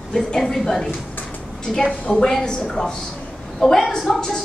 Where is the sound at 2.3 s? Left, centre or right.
Centre.